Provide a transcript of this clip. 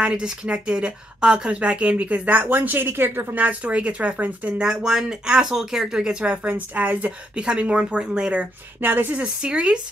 Of disconnected comes back in because that one shady character from that story gets referenced and that one asshole character gets referenced as becoming more important later. Now, this is a series.